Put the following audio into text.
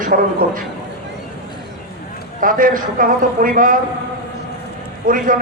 স্মরণ করছি। তাদের শোকাহত পরিবার পরিজন।